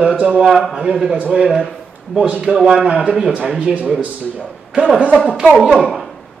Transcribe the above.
德州啊，还有这个所谓的墨西哥湾啊，这边有产一些所谓的石油，可是它不够用嘛。